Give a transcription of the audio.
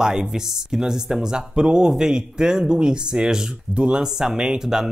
Lives que nós estamos aproveitando o ensejo do lançamento da